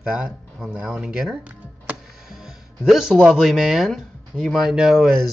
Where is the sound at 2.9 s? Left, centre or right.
Centre.